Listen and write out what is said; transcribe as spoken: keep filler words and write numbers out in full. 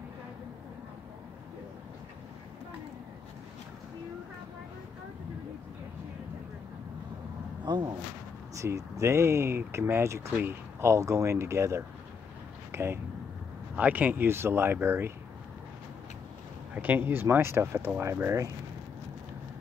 Oh, see, they can magically all go in together. Okay. I can't use the library. I can't use my stuff at the library.